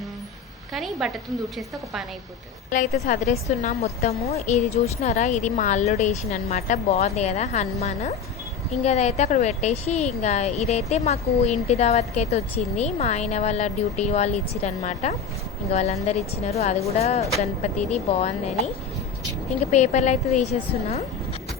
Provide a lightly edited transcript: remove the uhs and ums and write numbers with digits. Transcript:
కానీ బట్టతో తుడిచేస్తే ఒక పని అయిపోతుంది. అయితే సదిరేస్తున్నా మొత్తము. ఇది చూసినారా, ఇది మా అల్లుడు వేసిన అనమాట. బాగుంది కదా హనుమాన్. ఇంకా అదైతే అక్కడ పెట్టేసి, ఇంకా ఇదైతే మాకు ఇంటి దావత్కి అయితే వచ్చింది. మా ఆయన వాళ్ళ డ్యూటీ వాళ్ళు ఇచ్చిరనమాట. ఇంకా వాళ్ళందరూ ఇచ్చినారు. అది కూడా గణపతిది బాగుందని. ఇంకా పేపర్లు అయితే తీసేస్తున్నా.